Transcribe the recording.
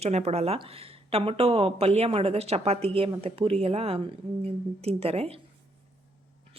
ಇಷ್ಟನೇ ಪಡೋಲ್ಲ. ಟೊಮೊಟೊ ಪಲ್ಯ ಮಾಡಿದ್ರೆ ಚಪಾತಿಗೆ ಮತ್ತು ಪೂರಿಗೆಲ್ಲ ತಿಂತಾರೆ.